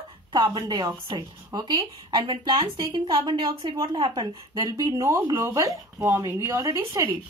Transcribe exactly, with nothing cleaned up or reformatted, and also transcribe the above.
carbon dioxide. Okay, and when plants take in carbon dioxide, what will happen? There will be no global warming. We already studied.